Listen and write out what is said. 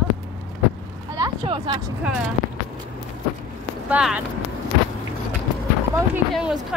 And that show was actually kind of bad. Monkey King was kind.